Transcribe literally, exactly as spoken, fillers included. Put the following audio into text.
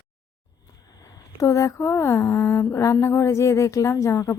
তো দেখো, রান্নাঘরে যেয়ে দেখলাম জামা কাপড়।